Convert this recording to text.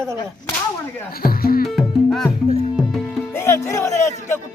ஏன் உனக்கு? நீங்கள் சிறுவதிலே சிங்க.